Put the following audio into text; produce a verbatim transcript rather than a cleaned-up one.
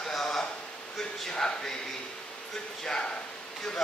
Bella. Good job, baby. Good job. You.